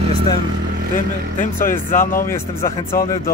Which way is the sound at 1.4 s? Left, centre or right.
Left.